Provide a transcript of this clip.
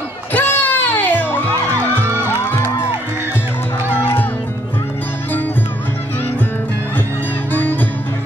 Kyle!